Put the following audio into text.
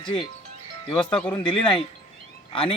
व्यवस्था करून दिली नाही आणि.